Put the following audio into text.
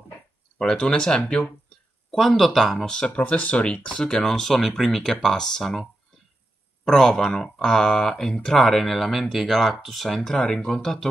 Volete un esempio? Quando Thanos e Professor X, che non sono i primi che passano, provano a entrare nella mente di Galactus, a entrare in contatto